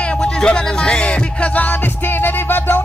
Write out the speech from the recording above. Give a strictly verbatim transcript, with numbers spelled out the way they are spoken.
With this gun in my hand, because I understand that if I don't.